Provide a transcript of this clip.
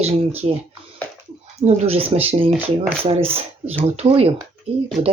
Ніжненькі, ну дуже смачненькі. Ось зараз зготую і буде.